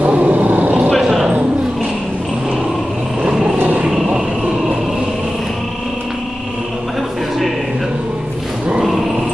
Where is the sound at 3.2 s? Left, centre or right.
Centre.